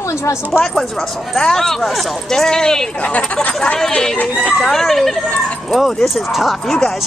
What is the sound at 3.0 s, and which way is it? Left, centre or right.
Speech, left.